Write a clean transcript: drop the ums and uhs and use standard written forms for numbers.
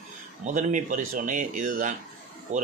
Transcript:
முதன்மை பரிசோதனை இதுதான். ஒரு.